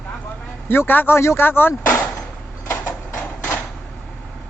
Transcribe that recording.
อยู่กลางก่อนอยู่กลางก่อน